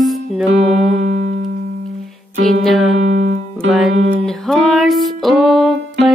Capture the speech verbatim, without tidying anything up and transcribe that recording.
Snow. In a one horse open.